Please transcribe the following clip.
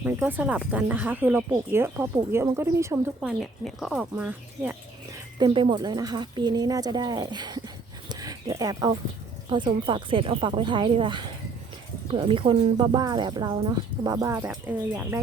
มันก็สลับกันนะคะ คือเราปลูกเยอะ พอปลูกเยอะมันก็ได้มีชมทุกวันเนี่ย เนี่ยก็ออกมา เนี่ย เต็มไปหมดเลยนะคะ ปีนี้น่าจะได้ เดี๋ยวแอบเอา ผสมฝักเสร็จเอาฝักไปขายดีกว่า เผื่อมีคนบ้าๆแบบเราเนาะ บ้าๆแบบอยากได้